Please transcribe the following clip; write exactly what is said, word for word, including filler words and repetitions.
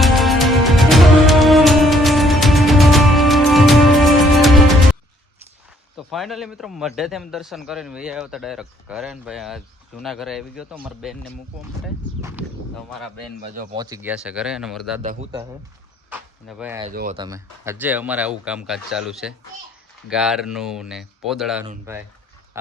તો ફાઇનલી મિત્રો, મઢેથી એમ દર્શન કરીને વહી આવ્યો તો ડાયરેક્ટ ઘરે ને ભાઈ આ જૂના ઘરે આવી ગયો તો મારા બેનને મૂકવા માટે. તો મારા બેન બાજુ પહોંચી ગયા છે ઘરે અને મારા દાદા હુતા છે. અને ભાઈ આ જુઓ તમે, આજે અમારે આવું કામકાજ ચાલુ છે ગારનું ને પોદળાનું ને ભાઈ.